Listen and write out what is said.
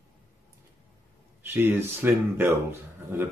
She is slim build and a